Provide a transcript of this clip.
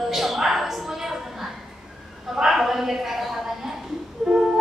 Sopran, tapi semuanya harus dengar. Sopran boleh lihat kata-katanya.